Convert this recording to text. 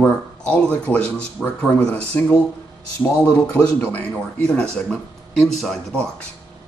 Where all of the collisions were occurring within a single small little collision domain or Ethernet segment inside the box.